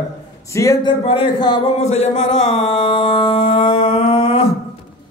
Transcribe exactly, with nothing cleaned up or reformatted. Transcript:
Siguiente pareja, vamos a llamar a...